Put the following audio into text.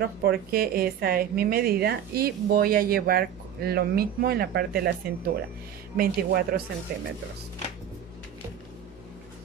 Porque esa es mi medida, y voy a llevar lo mismo en la parte de la cintura, 24 centímetros.